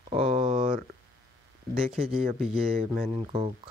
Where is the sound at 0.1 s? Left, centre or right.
Right.